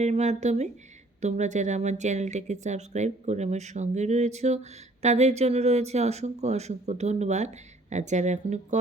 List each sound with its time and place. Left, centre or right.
0.0 s speech: right